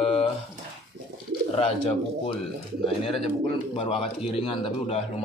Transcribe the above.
Raja Pukul. Nah, ini Raja Pukul baru angkat giringan tapi udah lumayan.